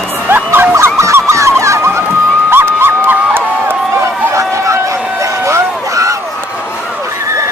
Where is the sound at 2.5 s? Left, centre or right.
Right.